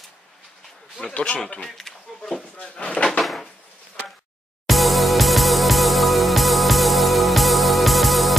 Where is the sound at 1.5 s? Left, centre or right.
Centre.